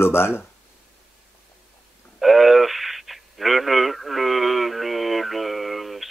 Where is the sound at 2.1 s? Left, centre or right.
Centre.